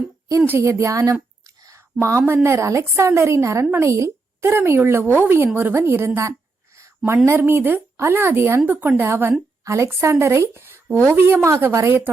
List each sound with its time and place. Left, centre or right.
0.6 s a woman's voice: right